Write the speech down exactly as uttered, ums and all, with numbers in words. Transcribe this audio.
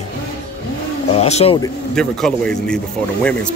Uh, I showed different colorways in these before, the women's.